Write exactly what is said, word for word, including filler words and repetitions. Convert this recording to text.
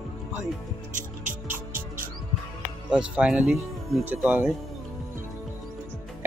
भाई। बस फाइनली नीचे तो आ गए।